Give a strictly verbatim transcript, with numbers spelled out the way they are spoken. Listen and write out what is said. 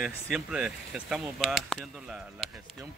Siempre estamos va haciendo la, la gestión.